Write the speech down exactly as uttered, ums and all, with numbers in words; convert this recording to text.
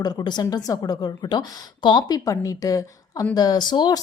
கூட இருக்கட்டும், சென்டென்ஸாக கூட இருக்கட்டும், காப்பி பண்ணிவிட்டு அந்த சோர்ஸ்.